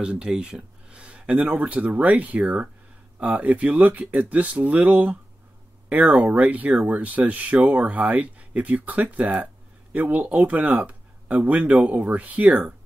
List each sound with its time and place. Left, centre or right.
0.0 s speech: centre